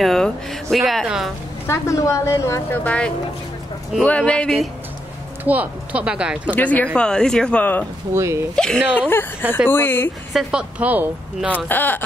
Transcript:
No, we got. Chak tan nou ale, nou achte bay. What, baby? Twòp, twòp bagay. Twòp This is your fault. This is your fault. Wi. No. Oui. Se fòt pa w. No.